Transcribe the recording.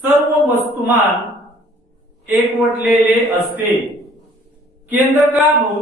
सर्व वस्तुमान एकवटलेले असते. केंद्रका.